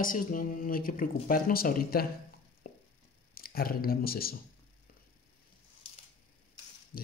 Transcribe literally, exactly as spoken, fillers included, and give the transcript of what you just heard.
No, no hay que preocuparnos, ahorita arreglamos eso.